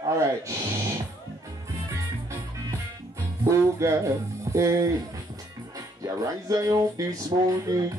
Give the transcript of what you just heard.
All right. Oh God, hey. You rise up this morning.